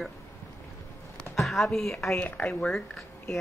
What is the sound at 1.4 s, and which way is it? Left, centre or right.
Speech, centre.